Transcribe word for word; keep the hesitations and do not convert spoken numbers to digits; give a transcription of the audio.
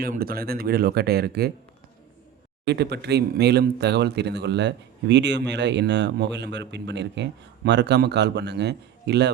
Kilometre தொலைவில் தான் இந்த வீடு லொக்கேட் ஆகிருக்கு. வீட்டை பற்றி மேலும் தகவல் தெரிந்து கொள்ள வீடியோ மேலே என்ன மொபைல் நம்பர் பின் பண்ணியிருக்கேன், மறக்காமல் கால் பண்ணுங்கள். இல்லை.